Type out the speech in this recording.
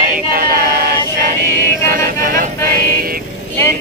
La syarika laka labbaik.